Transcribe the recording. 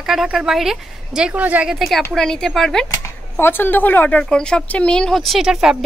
ঢাকার বাইরে যে কোনো জায়গা থেকে আপুরা নিতে পারবেন। পছন্দ হলে অর্ডার করুন। সবচেয়ে মেন হচ্ছে এটার ফ্যাব্রিক।